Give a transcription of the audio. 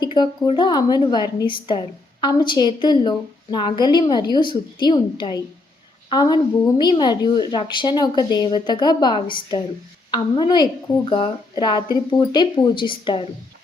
కూడా ఆమెను వర్ణిస్తారు. ఆమె చేతుల్లో నాగలి మరియు సుత్తి ఉంటాయి. ఆమెను భూమి మరియు రక్షణ ఒక దేవతగా భావిస్తారు. అమ్మను ఎక్కువగా రాత్రిపూటే పూజిస్తారు.